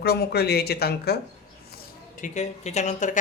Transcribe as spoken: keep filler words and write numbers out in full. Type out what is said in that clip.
मोकळं मोकळं लिहायचे अंक. ठीक आहे. त्याच्यानंतर काय?